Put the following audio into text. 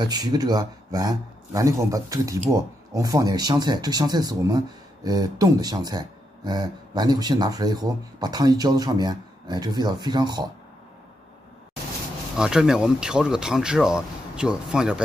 取一个这个碗，碗了以后，我们把这个底部我们放点香菜，这个香菜是我们冻的香菜，完了以后先拿出来以后，把汤一浇到上面，这个味道非常好。啊，这里面我们调这个汤汁啊，就放一点白。